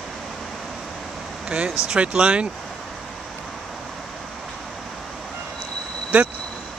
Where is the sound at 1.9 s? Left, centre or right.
Right.